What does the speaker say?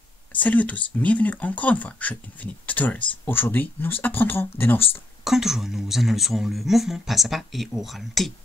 Salut à tous, bienvenue encore une fois chez Infinite Tutorials. Aujourd'hui, nous apprendrons des Nostro. Comme toujours, nous analyserons le mouvement pas à pas et au ralenti.